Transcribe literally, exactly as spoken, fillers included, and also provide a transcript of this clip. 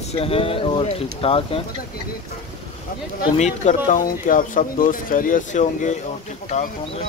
से हैं और ठीक ठाक हैं। उम्मीद करता हूं कि आप सब दोस्त खैरियत से होंगे और ठीक ठाक होंगे।